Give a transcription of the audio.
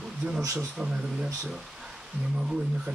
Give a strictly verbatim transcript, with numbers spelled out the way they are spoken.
В девяносто шестом я говорю, я все, не могу и не хочу.